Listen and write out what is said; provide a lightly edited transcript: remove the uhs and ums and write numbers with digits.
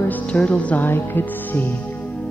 As Turtle's eye could see.